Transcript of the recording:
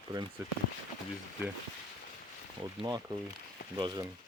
В принципі, везде однаковий. Даже.